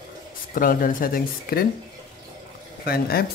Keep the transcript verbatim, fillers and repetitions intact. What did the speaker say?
Scroll down setting screen, find apps.